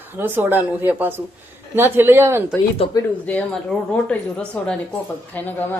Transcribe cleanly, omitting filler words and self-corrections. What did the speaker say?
રસોડાનું છે પાછું, ત્યાંથી લઈ આવે ને તો એ તો પીડ્યું જ રહે. અમારે રોટલી રસોડાની કોક જ ખાય, નકર.